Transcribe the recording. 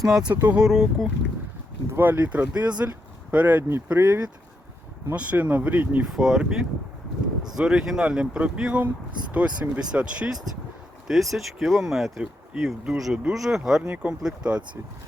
16 року, 2 літра дизель, передній привід, машина в рідній фарбі з оригінальним пробігом 176 тисяч кілометрів і в дуже-дуже гарній комплектації.